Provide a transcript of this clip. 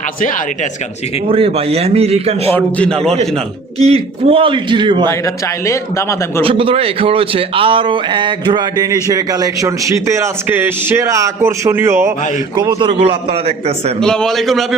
আছে আর এটা আজকে আনছি। ওরে ভাই, American original, original. কি কোয়ালিটি রে ভাই! ভাই, এটা চাইলে দামাদাম করবে। দর্শক বন্ধুরা, এখানে রয়েছে আরো এক জোড়া ডেনিশের কালেকশন। শীতের আজকে সেরা আকর্ষণীয় ভাই। কবুতরগুলো আপনারা দেখতেছেন। আসসালামু আলাইকুম রাবি।